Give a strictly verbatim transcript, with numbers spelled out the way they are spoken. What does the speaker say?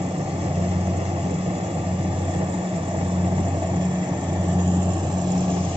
(no speech)